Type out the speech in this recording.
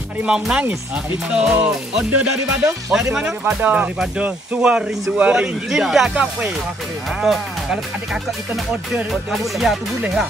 Harimau menangis. Kita order daripada dari mana? Daripada Suarin. Suarin Jinda Cafe. Betul. Kalau adik kakak kita nak order Malaysia tu boleh lah.